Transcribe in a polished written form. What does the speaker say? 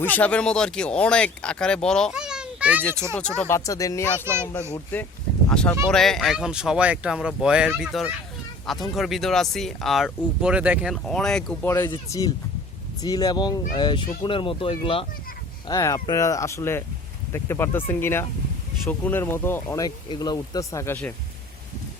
হিসাবের মতো আর কি, অনেক আকারে বড়। এই যে ছোট ছোট বাচ্চাদের নিয়ে আসলাম আমরা ঘুরতে। আসার পরে এখন সবাই একটা আমরা ভয়ের ভিতর, আতঙ্কের ভিতর আছি। আর উপরে দেখেন অনেক উপরে যে চিল চিল এবং শকুনের মতো এগুলা। হ্যাঁ, আপনারা আসলে দেখতে পারতেছেন কিনা, শকুনের মতো অনেক এগুলা উঠতেছে আকাশে।